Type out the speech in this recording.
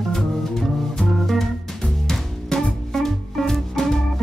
(no speech)